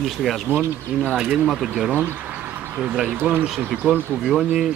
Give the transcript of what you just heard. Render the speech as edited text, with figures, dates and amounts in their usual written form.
Πλειστηριασμών είναι ένα γέννημα των καιρών και των τραγικών συνθηκών που βιώνει.